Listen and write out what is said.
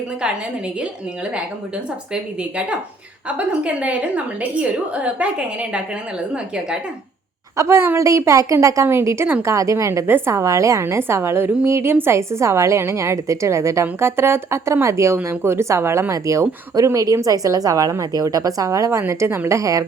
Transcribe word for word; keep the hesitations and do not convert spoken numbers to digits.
ഇരുന്ന് കാണുന്നുണ്ടെങ്കിൽ നിങ്ങൾ വേഗം പോയിട്ട് സബ്സ്ക്രൈബ് ചെയ്തേക്കാം കേട്ടോ. അപ്പോൾ നമുക്ക് എന്തായാലും നമ്മളുടെ ഈ ഒരു പാക്ക് എങ്ങനെ ഉണ്ടാക്കണം എന്നുള്ളത് നോക്കി നോക്കാം കേട്ടോ. അപ്പോൾ നമ്മളുടെ ഈ പാക്ക് ഉണ്ടാക്കാൻ വേണ്ടിയിട്ട് നമുക്ക് ആദ്യം വേണ്ടത് സവാളയാണ്. സവാള ഒരു മീഡിയം സൈസ് സവാളയാണ് ഞാൻ എടുത്തിട്ടുള്ളത് കേട്ടോ. നമുക്ക് അത്ര അത്ര മതിയാവും, നമുക്ക് ഒരു സവാള മതിയാവും, ഒരു മീഡിയം സൈസുള്ള സവാള മതിയാവും കേട്ടോ. അപ്പോൾ സവാള വന്നിട്ട് നമ്മുടെ ഹെയർ